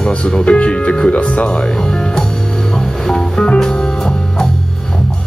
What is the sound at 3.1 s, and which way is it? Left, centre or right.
Music, centre.